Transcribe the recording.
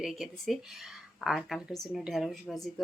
রেখে দিছি। আর কালকের জন্য ঢেঁড়স ভাজি।